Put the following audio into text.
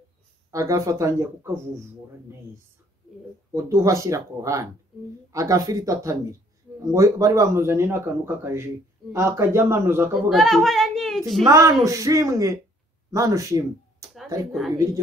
Agafi atangiye kukavuvura neza, uduhu ashyira ku ruhande, agafiriti atamira, ngo bari bamuzaniye n'akantu k'akaji, akajya amanuza akavuga ati: Dore aho yanyiciye. "Mana ushimwe, Mana ushimwe." Kandi Ariko ibi biryo.